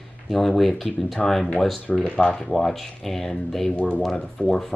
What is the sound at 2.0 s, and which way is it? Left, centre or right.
Speech, centre.